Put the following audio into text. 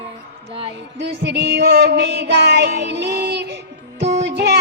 दुसरी ओवी गायली तुझ्या.